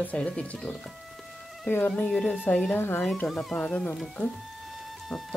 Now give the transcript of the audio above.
Side തിരിച്ചിട്ട് കൊടുക്കാം. അപ്പോൾ ഈ പറഞ്ഞ ഈ ഒരു സൈഡ് ആയിട്ടുണ്ട്. അപ്പോൾ അത് നമുക്ക്.